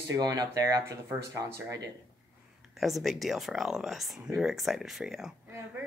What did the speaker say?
To going up there after the first concert I did. That was a big deal for all of us. We were excited for you. Yeah, very.